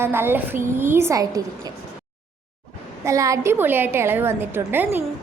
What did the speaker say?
നല്ല ഫ്രീസായിട്ടിരിക്കും. നല്ല അടിപൊളിയായിട്ട് ഇളവി വന്നിട്ടുണ്ട്.